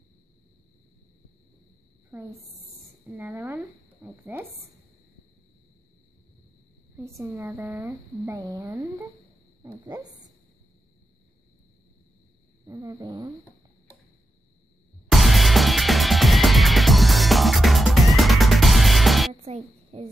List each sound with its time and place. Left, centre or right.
3.1 s speech: centre
7.0 s speech: centre
12.6 s speech: centre
15.0 s music: centre
19.4 s a sound: right